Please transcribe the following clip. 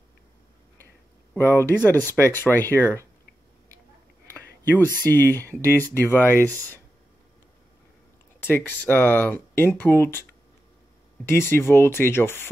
Well, these are the specs right here. You will see this device takes input DC voltage of